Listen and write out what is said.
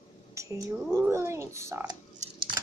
Okay, really inside.